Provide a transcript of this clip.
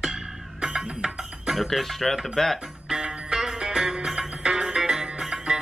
Okay, straight at the bat.